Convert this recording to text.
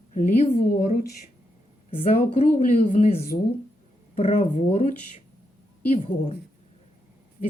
Ліворуч, заокруглюю внизу, праворуч і вгору.